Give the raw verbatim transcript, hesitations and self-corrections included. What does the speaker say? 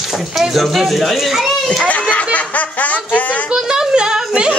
Allez, bébé. Allez, bébé. Qui c'est le bonhomme là? Mais...